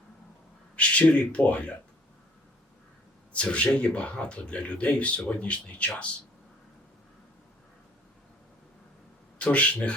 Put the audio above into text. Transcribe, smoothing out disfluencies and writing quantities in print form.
Щирий погляд. Це вже є багато для людей в сьогоднішній час. Тож нехай.